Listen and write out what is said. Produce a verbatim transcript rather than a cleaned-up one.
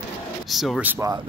Silver spot.